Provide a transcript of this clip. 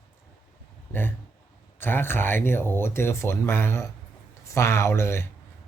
นะ ค้าขายเนี่ยโอ้โหเจอฝนมาก็ ฟาวเลย